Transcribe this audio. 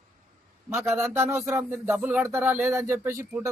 మాకు అదంతా అనవసరం, మీరు డబ్బులు కడతారా లేదని చెప్పేసి పూట.